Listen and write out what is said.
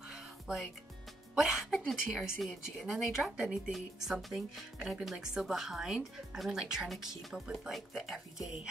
Like, what happened to TRCNG? And then they dropped something, and I've been like so behind. I've been like trying to keep up with like the everyday.